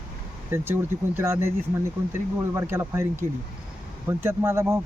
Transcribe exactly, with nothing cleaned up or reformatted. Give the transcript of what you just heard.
त्यांच्यावरती कोणतरी अज्ञात इसमांनी कोणतरी गोळीबार केला, फायरिंग केली. पण त्यात माझा भाऊ.